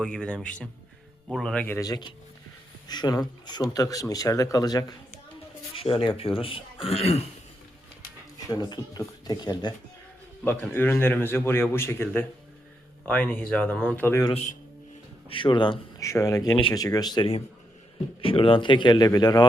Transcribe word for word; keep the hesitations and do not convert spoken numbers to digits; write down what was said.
Gibi demiştim. Buralara gelecek. Şunun sunta kısmı içeride kalacak. Şöyle yapıyoruz. Şöyle tuttuk tek elle. Bakın, ürünlerimizi buraya bu şekilde aynı hizada montalıyoruz. Şuradan şöyle geniş açı göstereyim. Şuradan tek elle bile rahat.